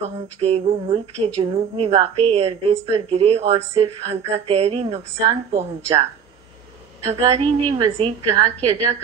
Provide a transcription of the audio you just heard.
पहुंच गई। वो मुल्क के जुनूब में वाक़े एयरबेस पर गिरे और सिर्फ हल्का तैरी नुकसान पहुंचा। हगारी ने मज़ीद कहा कि अड्डा।